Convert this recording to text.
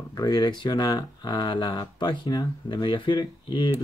Redirecciona a la página de Mediafire y